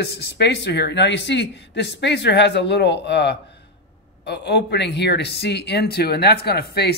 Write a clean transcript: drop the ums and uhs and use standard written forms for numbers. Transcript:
This spacer here. Now you see this spacer has a little opening here to see into, and that's going to face